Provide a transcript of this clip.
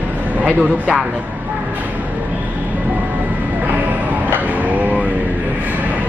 ให้ดูทุกจานเลย โอ้ย